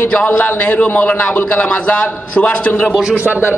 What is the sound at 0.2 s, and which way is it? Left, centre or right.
A man's voice, left.